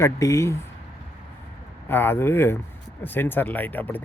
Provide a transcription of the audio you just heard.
கட்டி அது sensor light அப்படி.